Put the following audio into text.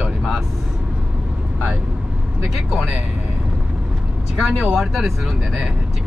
おります。はい。で、結構ね、時間に追われたりするんでね、時